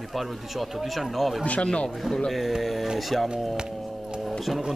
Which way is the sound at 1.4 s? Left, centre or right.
Left.